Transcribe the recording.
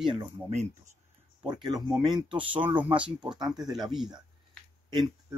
Bien los momentos, porque los momentos son los más importantes de la vida.